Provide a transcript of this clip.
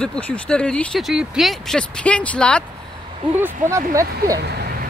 Wypuścił 4 liście, czyli przez 5 lat urósł ponad metr 5.